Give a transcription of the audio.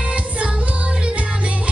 Som mordame.